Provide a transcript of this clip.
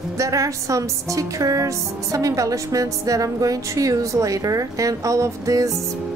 There are some stickers, some embellishments that I'm going to use later, and all of these